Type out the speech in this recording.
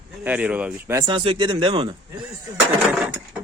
Her yer olabilir. Ben sana sök dedim değil mi onu? Nereye istiyorsun?